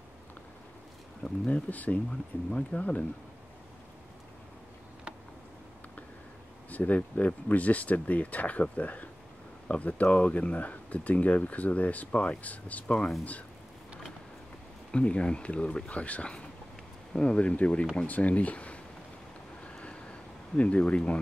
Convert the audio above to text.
I've never seen one in my garden. See, they've resisted the attack of the dog and the dingo because of their spikes, their spines. Let me go and get a little bit closer. Oh, let him do what he wants, Andy. Let him do what he wants.